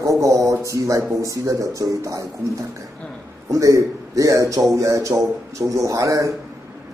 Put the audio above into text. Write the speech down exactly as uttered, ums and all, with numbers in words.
嗰個智慧布施咧就最大功德嘅。咁你你誒做誒做做做下咧。